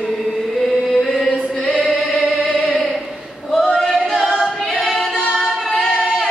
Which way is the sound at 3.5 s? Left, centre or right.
Centre.